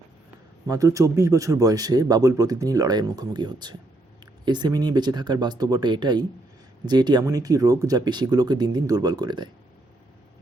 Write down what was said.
মাত্র 24 বছর বয়সে বাবুল প্রতিদিনই লড়াইয়ের মুখোমুখি হচ্ছে। এসএমএ নিয়ে বেঁচে থাকার বাস্তবতা এটাই যে এটি এমন একটি রোগ যা পেশিগুলোকে দিন দিন দুর্বল করে দেয়।